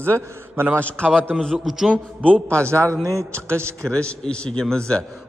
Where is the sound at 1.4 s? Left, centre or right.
Centre.